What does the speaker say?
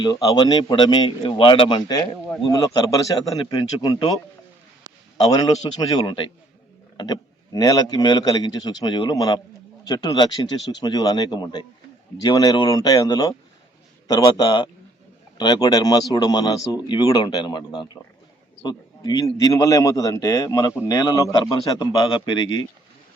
అవని పుడమి వాడడం అంటే భూమిలో కర్బన శాతాన్ని పెంచుకుంటూ అవనిలో సూక్ష్మజీవులు ఉంటాయి. అంటే నేలకి మేలు కలిగించే సూక్ష్మజీవులు, మన చెట్టును రక్షించే సూక్ష్మజీవులు అనేకం ఉంటాయి. జీవన ఎరువులు ఉంటాయి అందులో. తర్వాత ట్రైకోడెర్మా, సూడోమోనాస్ ఇవి కూడా ఉంటాయి అన్నమాట దాంట్లో. సో దీనివల్ల ఏమవుతుందంటే మనకు నేలలో కర్బన శాతం బాగా పెరిగి.